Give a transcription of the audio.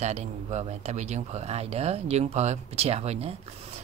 Deciding verb តែបើយើងប្រើ either យើងប្រើបញ្ជាក់វិញណា។